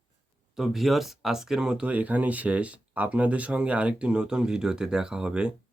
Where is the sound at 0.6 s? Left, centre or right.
Centre.